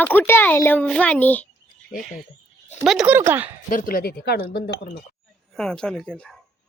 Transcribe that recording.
कुठं आहे पाणी? हे काय ते? बंद करू का? दर तुला देते काढून, बंद करू नको. हां, चालू केलं.